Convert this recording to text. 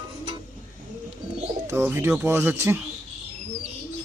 তো video pause হচ্ছে।